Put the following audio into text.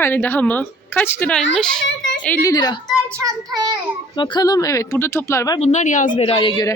Tane daha mı? Kaç liraymış? 50 lira. Çantaya. Bakalım, evet, burada toplar var. Bunlar Yağız Bera'ya göre.